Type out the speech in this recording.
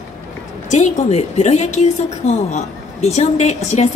J-COM プロ野球速報をビジョンでお知らせ。